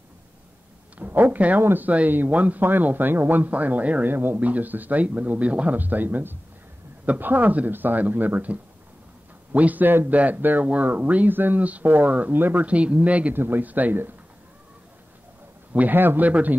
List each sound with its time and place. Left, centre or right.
0.9 s speech: right
1.6 s speech: right
1.9 s speech: right
4.1 s speech: right
4.4 s speech: right
12.4 s speech: right
12.6 s speech: right
13.3 s speech: right
13.7 s speech: right
15.9 s speech: right